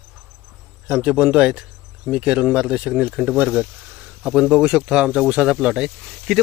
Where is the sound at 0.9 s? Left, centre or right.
Centre.